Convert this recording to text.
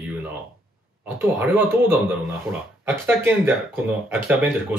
言うな。あと、あれはどうなんだろうな。ほら、秋田県でこの秋田弁ってご